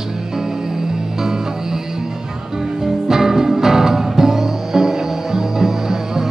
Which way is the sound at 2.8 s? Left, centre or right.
Centre.